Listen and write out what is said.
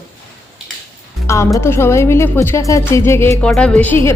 আমরা তো সবাই মিলে ফুচকা খাচ্ছি যে কে কটা বেশি খেতে।